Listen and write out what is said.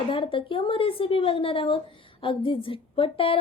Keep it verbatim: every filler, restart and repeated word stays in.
पदार्थ किंवा मग रेसिपी बघणार आहोत. अगदी झटपट तयार.